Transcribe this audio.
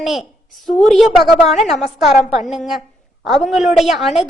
சூரிய பகவான நமஸ்காரம் பண்ணுங்க. அவங்களுடைய.